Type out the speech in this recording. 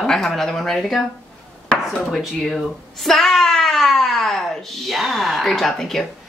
I have another one ready to go. So would you smash? Yeah. Great job, thank you.